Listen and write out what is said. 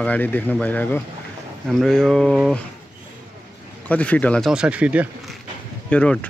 अगाडि देख्नु भइरहेको हाम्रो यो कति फिट होला, 64 फिट यो रोड।